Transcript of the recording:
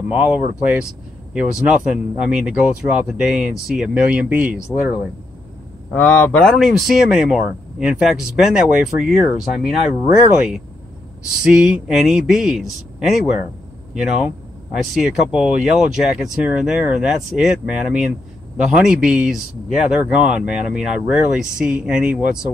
All over the place. It was nothing, I mean, to go throughout the day and see a million bees, literally. But I don't even see them anymore. In fact, it's been that way for years. I mean, I rarely see any bees anywhere, you know. I see a couple yellow jackets here and there, and that's it, man. I mean, the honeybees, yeah, they're gone, man. I mean, I rarely see any whatsoever.